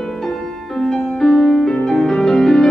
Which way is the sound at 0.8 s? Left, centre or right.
Centre.